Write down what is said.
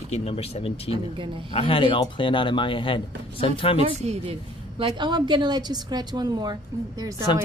Ticket number 17. I had it all planned out in my head. Sometimes of course he did. Like, oh, I'm gonna let you scratch one more. There's